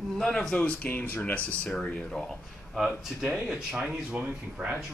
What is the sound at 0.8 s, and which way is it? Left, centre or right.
Speech, left.